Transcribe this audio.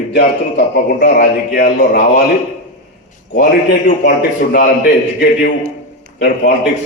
విద్యార్థులు తప్పకుండా రాజకీయాల్లో రావాలి. క్వాలిటేటివ్ పాలిటిక్స్ ఉండాలంటే ఎడ్యుకేటివ్ పాలిటిక్స్.